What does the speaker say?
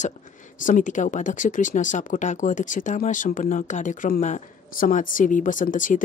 समितिका उपाध्यक्ष कृष्ण सापकोटाको अध्यक्षतामा सम्पन्न कार्यक्रममा समाजसेवी बसन्त छेत्री।